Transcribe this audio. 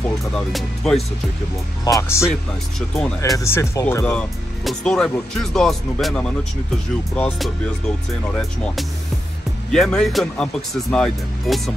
Folka, David, no, 20, če jih je bilo. Max. 15, če to ne. 10 folka je bilo. Prostora je bilo čisto dosti, noben nama nič ni težil, prostor bi jaz dal oceno, recimo, je majhen, ampak se znajde. 8.